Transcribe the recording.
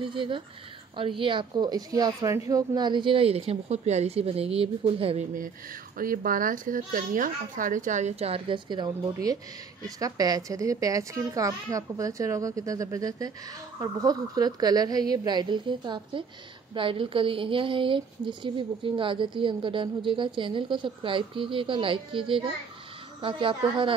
लीजिएगा। और ये आपको इसकी आप फ्रंट योक बना लीजिएगा। ये देखें बहुत प्यारी सी बनेगी, ये भी फुल हैवी में है। और ये 12 इसके साथ कलियाँ और 4.5 या 4 गज के राउंड बोर्ड ये इसका पैच है। देखिए पैच की भी काम आपको पता चल रहा होगा कितना ज़बरदस्त है और बहुत खूबसूरत कलर है ये ब्राइडल के हिसाब से। ब्राइडल कलियाँ हैं ये, जिसकी भी बुकिंग आ जाती है उनका डन हो जाएगा। चैनल को सब्सक्राइब कीजिएगा, लाइक कीजिएगा ताकि आपको हर।